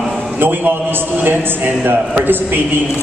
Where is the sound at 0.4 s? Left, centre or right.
Right.